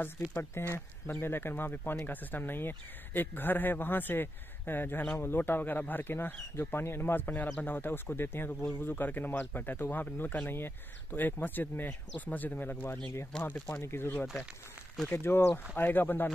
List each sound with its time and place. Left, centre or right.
0.4 s speech: left
13.3 s speech: centre
13.8 s speech: left